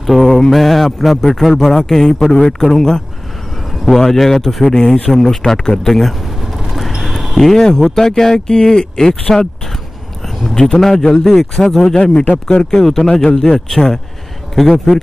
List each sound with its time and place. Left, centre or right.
0.2 s speech: centre
6.2 s speech: centre
11.9 s a man's voice: left
12.7 s speech: centre
14.5 s speech: centre